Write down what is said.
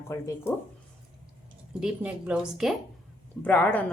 ಮಾಡ್ಕೊಳ್ಬೇಕು. Deep neck ಬ್ಲೌಸ್ಗೆ broad ಅನ್ನೋ.